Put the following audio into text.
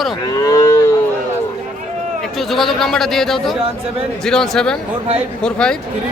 একটু যোগাযোগ নাম্বারটা দিয়ে দাও তো। 017 45 45।